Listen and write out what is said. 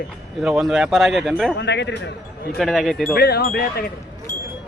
ಇದ್ರ ಒಂದು ವ್ಯಾಪಾರ ಆಗೈತೇನ್ರಿ? ಒಂದ್ ಆಗೈತ್ರಿ ಸರ್. ಈ ಕಡೆದಾಗೈತಿ ಇದು. ಬಿಳಿ ಆಗೈತ್ರಿ.